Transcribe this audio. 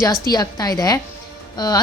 ಜಾಸ್ತಿ ಆಗ್ತಾ ಇದೆ.